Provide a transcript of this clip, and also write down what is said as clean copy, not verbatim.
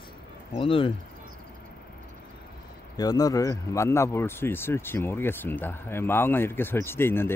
오늘 연어를 만나볼 수 있을지 모르겠습니다. 망은 이렇게 설치되어 있는데.